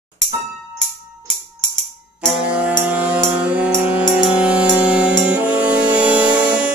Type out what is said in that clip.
(no speech)